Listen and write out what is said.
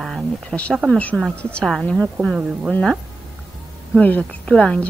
Turashaka amashu make cyane nk'uko mubibona. Tuhejeje turangije.